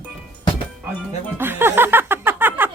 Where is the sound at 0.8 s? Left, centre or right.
Centre.